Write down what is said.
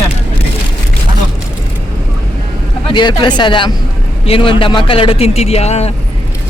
ದೇವ್ರ ಪ್ರಸಾದ. ಏನು ಒಂದು ಅಮ್ಮಕ್ಕ ಲಡ್ಡು ತಿಂತಿದ್ಯಾ?